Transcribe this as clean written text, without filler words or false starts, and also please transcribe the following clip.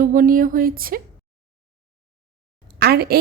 লোভনীয় হয়েছে। আর এই